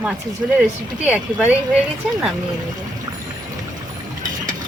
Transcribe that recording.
মাছের ঝোলের রেসিপিটি একেবারেই হয়ে গেছে, নামিয়ে নেব।